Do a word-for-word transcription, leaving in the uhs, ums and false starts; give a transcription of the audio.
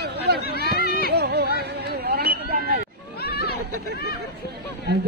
Oh, oh, orangnya pedang.